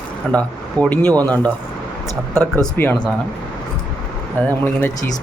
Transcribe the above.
കണ്ടോ, പൊടിഞ്ഞു പോകുന്നുണ്ടോ, അത്ര ക്രിസ്പിയാണ് സാധനം. അത് നമ്മളിങ്ങനെ ചീസ്.